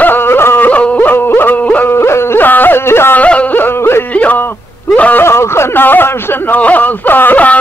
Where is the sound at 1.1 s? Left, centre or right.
Left.